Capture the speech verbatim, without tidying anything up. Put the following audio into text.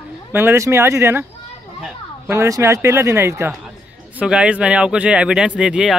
बांग्लादेश में आज ईद है ना? बांग्लादेश में आज पहला दिन है ईद का। सो गाइस, मैंने आपको जो है एविडेंस दे दिए।